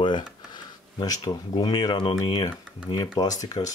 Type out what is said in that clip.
Ovo je nešto gumirano, nije plastika.